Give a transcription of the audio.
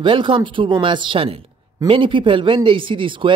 Welcome to TurboMath channel. Many people, when they see this